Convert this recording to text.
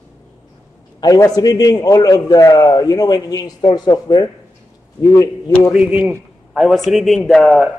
I was reading all of the, you know, when you install software, you reading, I was reading the